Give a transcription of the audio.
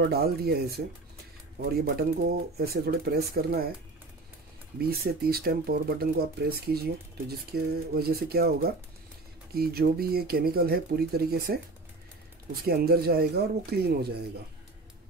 डाल दिया है इसे, और ये बटन को ऐसे थोड़े प्रेस करना है। 20 से 30 time power button को आप प्रेस कीजिए, तो जिसके वजह से क्या होगा कि जो भी ये केमिकल है पूरी तरीके से उसके अंदर जाएगा और वो क्लीन हो जाएगा।